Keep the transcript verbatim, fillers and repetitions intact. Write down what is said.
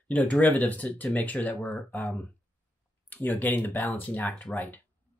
you know, derivatives to, to make sure that we're, um, you know, getting the balancing act right.